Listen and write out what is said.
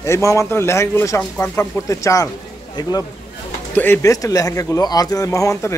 এই মহামন্ত্রের লেহেঙ্গাগুলো কনফার্ম করতে চান এগুলো, তো এই বেস্ট লেহেঙ্গাগুলো অরিজিনাল মহামন্ত্রের।